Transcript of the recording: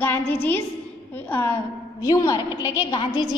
Gandhiji's humour, એટલે કે ગાંધીજી.